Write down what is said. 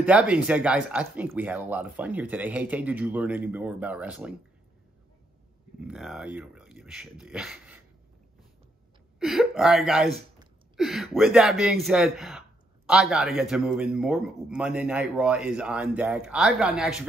That being said, guys, I think we had a lot of fun here today. Hey, Tay, did you learn any more about wrestling? No, you don't really give a shit, do you? All right, guys. With that being said, I got to get to moving. More Monday Night Raw is on deck. I've got an action.